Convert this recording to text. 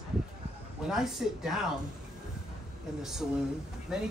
When I sit down in the saloon, many